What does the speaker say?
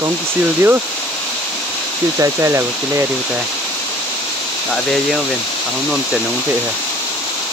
Kong kisil diu. Sil chai chai le kile diu tai. Ga ve jeng uvin, ahung nom chen hung thei he.